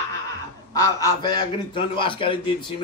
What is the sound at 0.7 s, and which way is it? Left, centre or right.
Speech, centre.